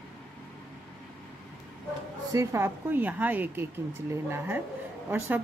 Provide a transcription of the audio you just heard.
सिर्फ आपको यहाँ 1-1 इंच लेना है और सब।